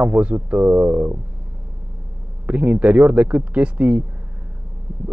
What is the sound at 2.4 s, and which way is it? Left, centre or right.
Speech, right.